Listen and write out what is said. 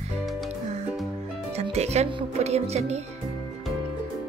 Cantik kan rupa dia macam ni.